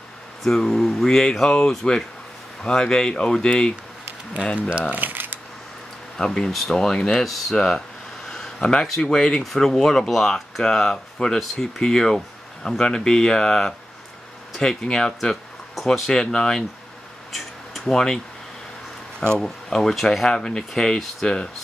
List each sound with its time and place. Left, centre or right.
0.4 s speech: centre
1.0 s speech: centre
4.6 s speech: right
4.9 s a sound: right
6.1 s speech: centre
8.3 s a sound: centre
8.8 s speech: centre
9.4 s speech: centre
15.1 s speech: centre
17.3 s a sound: centre
19.1 s speech: centre